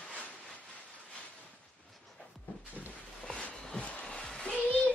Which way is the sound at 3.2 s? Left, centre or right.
Centre.